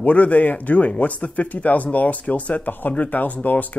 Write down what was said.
What are they doing? What's the $50,000 skill set, the $100,000 skill